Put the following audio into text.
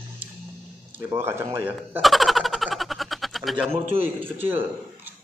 Di bawah kacang lah ya. Ada jamur cuy, kecil-kecil.